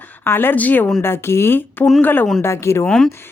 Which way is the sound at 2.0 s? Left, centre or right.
Left.